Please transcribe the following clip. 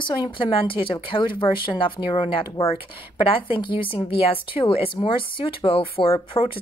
Also implemented a code version of neural network, but I think using VS2 is more suitable for